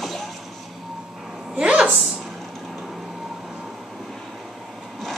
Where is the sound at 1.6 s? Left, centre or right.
Centre.